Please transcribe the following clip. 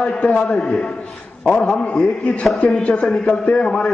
इत्तेहाद है ये, और हम एक ही छत के नीचे से निकलते हैं। हमारे।